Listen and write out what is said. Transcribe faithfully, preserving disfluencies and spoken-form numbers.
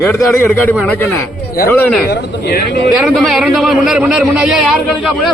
எடுத்து எடுக்க எடுக்காட்டி எனக்கு என்ன? எவ்வளவு? இரநூத்தம்பது, இரநூத்தம்பது, முன்னூறு, முன்னூறு, முன்னூறு. ஐயா, யாருக்கு எடுக்கா?